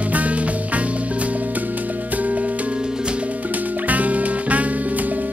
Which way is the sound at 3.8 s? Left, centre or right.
Right.